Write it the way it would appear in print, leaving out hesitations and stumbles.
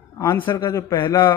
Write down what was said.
answer का जो पहला